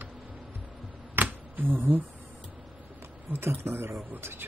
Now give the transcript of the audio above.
Угу. Вот так надо работать.